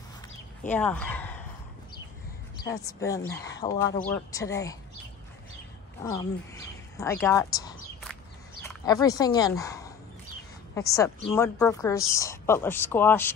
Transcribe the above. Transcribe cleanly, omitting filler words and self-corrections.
Yeah, that's been a lot of work today. I got everything in except Mudbrookers Butler squash